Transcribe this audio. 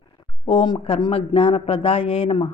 ఓం కర్మజ్ఞానప్రదాయై నమః.